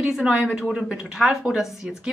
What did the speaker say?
Diese neue Methode und bin total froh, dass es sie jetzt gibt.